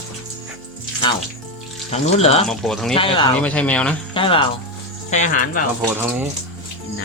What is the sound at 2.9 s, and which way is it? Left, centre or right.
Speech, centre.